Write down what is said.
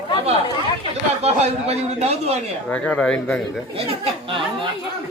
பாப்பா, இது பாரு பாப்பா, இப்படி கொஞ்சம் இப்படி நவுந்து வாணி. ரெக்கார்ட் ஆகிட்டு தாங்க இது.